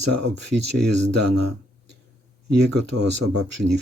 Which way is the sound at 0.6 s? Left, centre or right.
Right.